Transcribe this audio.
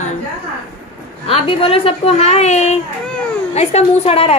आप भी बोलो सबको हाय। इसका मुंह सड़ा रहा है।